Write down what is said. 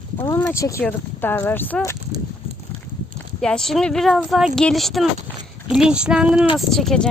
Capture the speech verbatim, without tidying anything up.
Onunla çekiyorduk daha doğrusu. Ya şimdi biraz daha geliştim. Bilinçlendim nasıl çekeceğim.